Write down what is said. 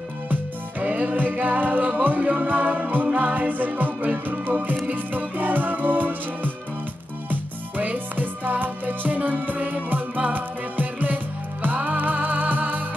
Per regalo voglio un harmonizer con quel trucco che mi sdoppia la voce. Quest'estate ce ne andremo al mare per le vacanze.